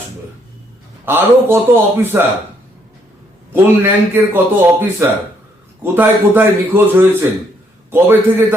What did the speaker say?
আরো কত অফিসার, কোন র্যাঙ্কের কত অফিসার কোথায় কোথায় নিখোঁজ হয়েছেন, কবে থেকে।